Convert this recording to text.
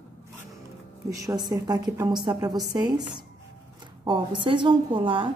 Deixa eu acertar aqui pra mostrar pra vocês. Ó, vocês vão colar.